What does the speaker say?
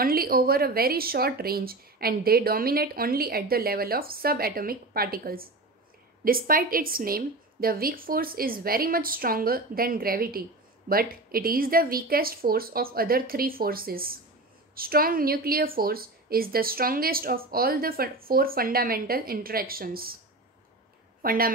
Only over a very short range, and they dominate only at the level of subatomic particles. Despite its name, the weak force is very much stronger than gravity, but it is the weakest force of other three forces. Strong nuclear force is the strongest of all the four fundamental interactions.